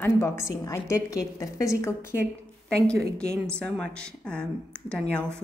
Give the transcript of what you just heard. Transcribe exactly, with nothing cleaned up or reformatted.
Unboxing. I did get the physical kit. Thank you again so much, um, Danielle, for